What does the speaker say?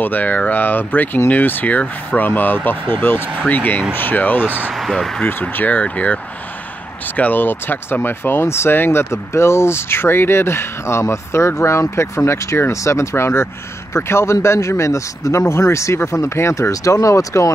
There, breaking news here from the Buffalo Bills pregame show. This is the producer Jared here. Just got a little text on my phone saying that the Bills traded a third round pick from next year and a seventh rounder for Kelvin Benjamin, the number one receiver from the Panthers. Don't know what's going